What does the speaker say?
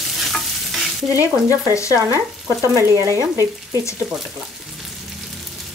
இதுலேயே கொஞ்சம் ஃப்ரெஷ்ஷான கொத்தமல்லி இலையும் இப்படி பிச்சுட்டு போட்டுக்கலாம்.